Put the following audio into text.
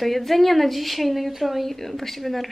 Do jedzenia na dzisiaj, na jutro i właściwie na